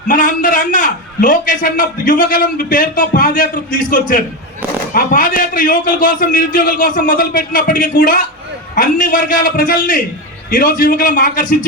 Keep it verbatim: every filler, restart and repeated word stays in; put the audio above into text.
మన అందరు అన్న లోకేష్ అన్న యువగళం పేరుతో పాదయాత్ర తీసుకొచ్చారు. ఆ పాదయాత్ర యువకుల కోసం, నిరుద్యోగుల కోసం మొదలు పెట్టినప్పటికీ కూడా అన్ని వర్గాల ప్రజల్ని ఈరోజు యువగళం ఆకర్షించి.